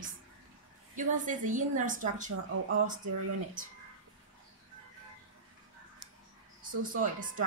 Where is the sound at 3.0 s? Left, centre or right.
Right.